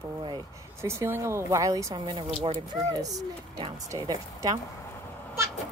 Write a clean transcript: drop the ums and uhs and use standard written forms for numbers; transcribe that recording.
Boy. So he's feeling a little wily, so I'm going to reward him for his down stay there. Down.